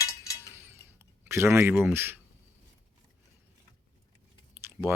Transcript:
Pirana gibi olmuş. Bu.